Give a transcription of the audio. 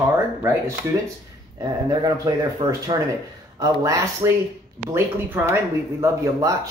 Hard, right, as students, and they're going to play their first tournament. Lastly, Blakeleigh Prime, we love you a lot.